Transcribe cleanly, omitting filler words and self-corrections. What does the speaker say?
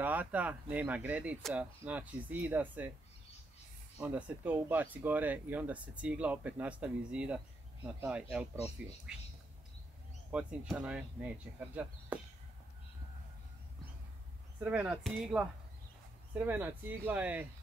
Vrata, nema gredica, znači zida se, onda se to ubaci gore i onda se cigla opet nastavi zidat na taj L profil. Pocinčano je, neće hrđat. Crvena cigla je.